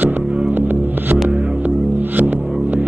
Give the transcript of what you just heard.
(no speech)